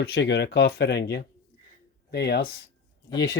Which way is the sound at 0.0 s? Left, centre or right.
Left.